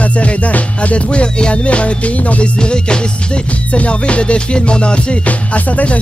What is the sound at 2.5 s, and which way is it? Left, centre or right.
Music, left.